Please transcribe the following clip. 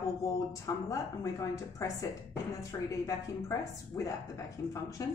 Walled tumbler, and we're going to press it in the 3D vacuum press without the vacuum function.